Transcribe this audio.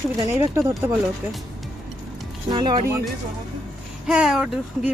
অসুবিধা নেই, এই ব্যাগটা ধরতে বলো ওকে, নাহলে অরি। হ্যাঁ, ওর।